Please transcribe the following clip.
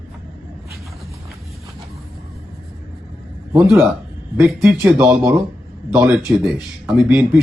বন্ধুরা, ব্যক্তির চেয়ে দল বড়, দলের চেয়ে দেশ। আমি বিএনপির।